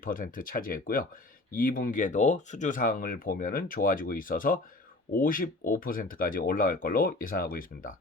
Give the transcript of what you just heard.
차지했고요. 2분기에도 수주사항을 보면은 좋아지고 있어서 55%까지 올라갈 걸로 예상하고 있습니다.